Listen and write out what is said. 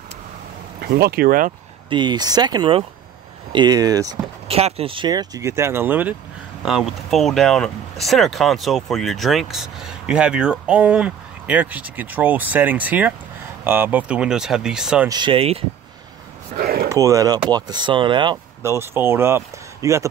Walk you around. The second row is captain's chairs. You get that in the Limited with the fold down center console for your drinks. You have your own air conditioning control settings here. Both the windows have the sunshade. Pull that up, block the sun out. Those fold up. You got the